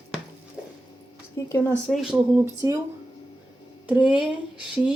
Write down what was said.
Скільки у нас вийшло голубців? 3, 6.